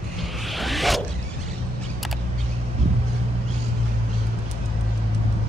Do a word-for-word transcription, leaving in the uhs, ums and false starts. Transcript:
(no speech)